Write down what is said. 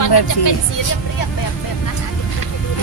มันจะเป็นสีเรียบๆแบบนั้นนะ